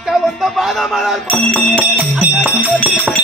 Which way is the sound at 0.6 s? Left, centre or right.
Centre.